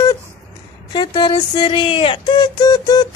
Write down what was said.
قطار السريع. توت توت توت.